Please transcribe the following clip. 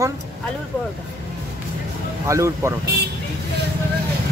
আলুর পরোটা। আলুর পরোটা।